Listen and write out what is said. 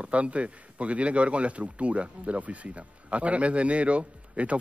Importante porque tiene que ver con la estructura de la oficina. Hasta el mes de enero, esta